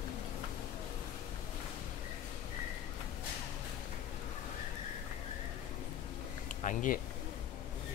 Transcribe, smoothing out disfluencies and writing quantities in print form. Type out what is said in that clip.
அங்கேயே.